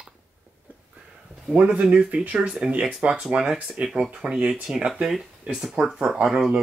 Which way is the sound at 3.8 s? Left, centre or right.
Centre.